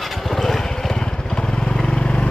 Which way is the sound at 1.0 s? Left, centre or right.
Left.